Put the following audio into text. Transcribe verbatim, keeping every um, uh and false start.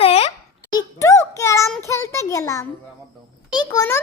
একটু ক্যারাম খেলতে গেলাম। আমি কোনো।